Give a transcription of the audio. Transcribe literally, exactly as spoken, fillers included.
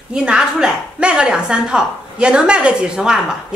你拿出来卖个两三套，也能卖个几十万吧。